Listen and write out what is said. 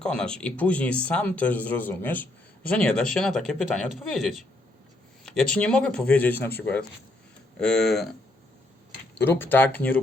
Przekonasz i później sam też zrozumiesz, że nie da się na takie pytania odpowiedzieć. Ja ci nie mogę powiedzieć na przykład rób tak, nie rób.